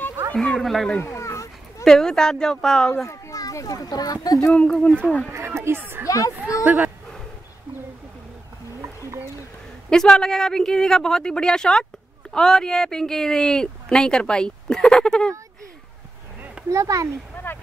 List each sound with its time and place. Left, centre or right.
0.4 s speech: centre
1.0 s a sound: left
1.9 s speech: centre
3.1 s speech: left
4.6 s speech: centre
5.3 s speech: right
6.0 s speech: left
6.6 s speech: centre
9.8 s speech: centre
16.7 s speech: right